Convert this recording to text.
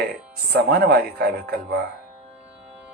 ಸಮಾನವಾಗಿ ಕಾಯಬೇಕಲ್ವಾ?